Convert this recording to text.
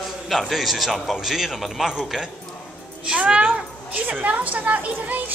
Nou, deze is aan het pauzeren, maar dat mag ook, hè. Maar waarom staat nou iedereen